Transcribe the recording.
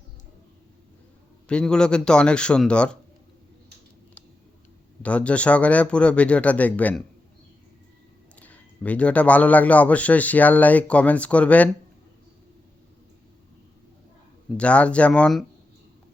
প্রিন্টগুলো কিন্তু অনেক সুন্দর। ধৈর্য সহকারে পুরো ভিডিওটা দেখবেন। ভিডিওটা ভালো লাগলে অবশ্যই share, like, comments করবেন। যার যেমন।